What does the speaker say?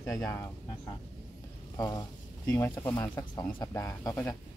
จะยาวนะครับ พอทิ้งไว้สักประมาณสัก2 สัปดาห์เขาก็จะ